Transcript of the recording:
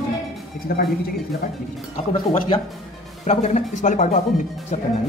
एक सीधा पार्ट ये खींचेंगे, एक सीधा पार्ट ये खींचेंगे। आपको ब्रश को वॉश किया, फिर आपको क्या करना है, इस वाले पार्ट को आपको मिक्सअप करना है।